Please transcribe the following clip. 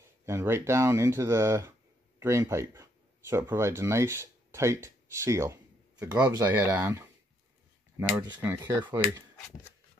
And right down into the drain pipe, so it provides a nice tight seal. The gloves I had on, now we're just going to carefully